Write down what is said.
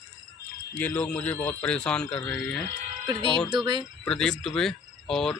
ये लोग मुझे बहुत परेशान कर रहे हैं। प्रदीप दुबे और।